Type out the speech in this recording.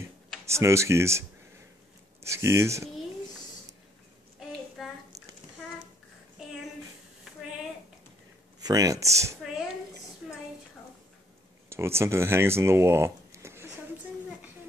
Snow skis. Skis. Skis, a backpack, and France. France might help. So what's something that hangs on the wall? Something that hangs.